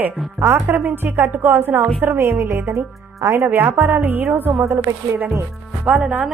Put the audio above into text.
ఆక్రమించి కట్టుకోవాల్సిన అవసరం ఏమీ లేదని, ఆయన వ్యాపారాలు ఈ రోజు మొదలు పెట్టలేదని, వాళ్ళ నాన్న.